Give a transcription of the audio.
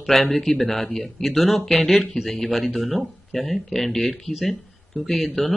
Primary की बना दिया। ये दोनों कैंडिडेट कीज हैं, ये वाली दोनों क्या है, कैंडिडेट कीज हैं, क्योंकि ये दोनों।